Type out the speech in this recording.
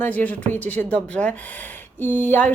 Nadzieję, że czujecie się dobrze. I ja już